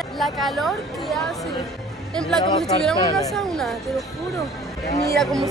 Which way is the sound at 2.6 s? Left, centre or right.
Centre.